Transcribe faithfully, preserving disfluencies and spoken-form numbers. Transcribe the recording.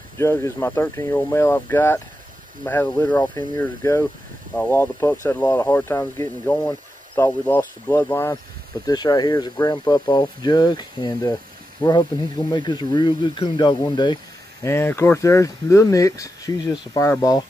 Jug is my thirteen-year-old male I've got. I had a litter off him years ago. Uh, a lot of the pups had a lot of hard times getting going. Thought we lost the bloodline, but this right here is a grandpup off Jug, and uh, we're hoping he's gonna make us a real good coon dog one day. And of course, there's little Nix. She's just a fireball.